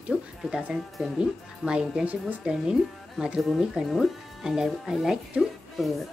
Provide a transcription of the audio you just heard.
To 2020. My internship was done in Mathrubhumi, Kannur, and I like to